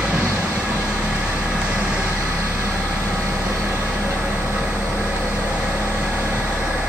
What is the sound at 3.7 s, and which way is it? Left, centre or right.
Vehicle, right.